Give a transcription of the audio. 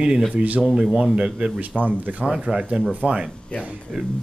Meeting, if he's only one that responded to the contract, then we're fine. Yeah.